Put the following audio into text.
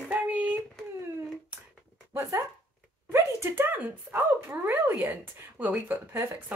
Very, what's that? Ready to dance. Oh, brilliant. Well, we've got the perfect song.